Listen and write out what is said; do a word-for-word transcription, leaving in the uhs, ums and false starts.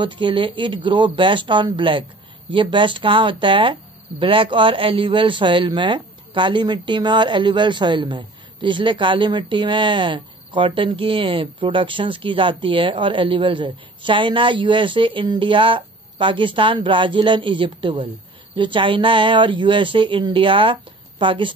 के लिए। It grow best on black, ये बेस्ट कहाँ होता है? ब्लैक और एलुवियल सॉइल में, काली मिट्टी में और एलुवियल सॉइल में। तो इसलिए काली मिट्टी में कॉटन की प्रोडक्शंस की जाती है और एलुवियल है। China, U S A, India, Pakistan, Brazil and Egypt. जो चाइना है और U S A, India, Pakistan.